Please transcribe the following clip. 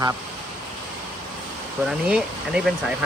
ครับ ส่วนอันนี้เป็นสายพันธุ์